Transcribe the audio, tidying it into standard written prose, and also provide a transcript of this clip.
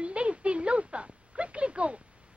Lazy loafer. Quickly go.